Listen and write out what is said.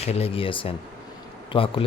খেলে গিয়েছেন। তো।